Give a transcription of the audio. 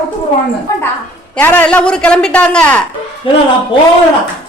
யாரா எல்லாம் ஊருக்கு கிளம்பிட்டாங்க. நான் போகலடா.